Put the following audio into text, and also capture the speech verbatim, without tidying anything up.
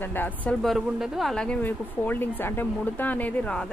అండి, అస్సలు బరువు ఉండదు. అలాగే మీకు ఫోల్డింగ్స్ అంటే ముడత అనేది రాదు.